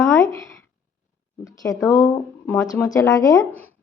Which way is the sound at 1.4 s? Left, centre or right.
Centre.